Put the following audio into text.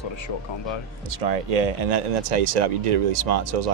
Sort of short combo. That's great, yeah, and that's how you set up. You did it really smart. So I was like,